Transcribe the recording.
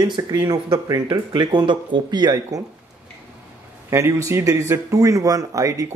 Main screen of the printer, click on the copy icon and you will see there is a 2-in-1 ID.